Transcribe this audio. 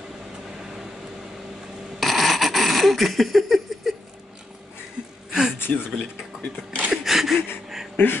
Пиздец, блядь, какой-то.